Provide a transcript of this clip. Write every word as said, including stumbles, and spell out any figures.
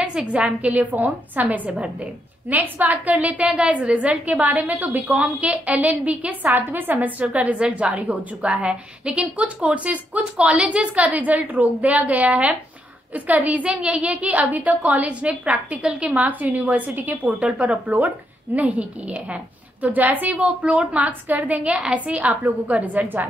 Exam के लिए form समय से भर दें। नेक्स्ट बात कर लेते हैं गाइस रिजल्ट के बारे में। तो बीकॉम के L L B के सातवें सेमेस्टर का रिजल्ट जारी हो चुका है, लेकिन कुछ कोर्सेज, कुछ कॉलेजेस का रिजल्ट रोक दिया गया है। इसका रीजन यही है कि अभी तक कॉलेज ने प्रैक्टिकल के मार्क्स यूनिवर्सिटी के पोर्टल पर अपलोड नहीं किए हैं। तो जैसे ही वो अपलोड मार्क्स कर देंगे, ऐसे ही आप लोगों का रिजल्ट जारी।